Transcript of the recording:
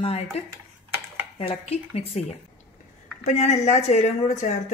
നന്നായിട്ട് ഇളക്കി മിക്സ് ചെയ്യാം. അപ്പം ഞാൻ എല്ലാ ചേരുവയും കൂടെ ചേർത്ത്.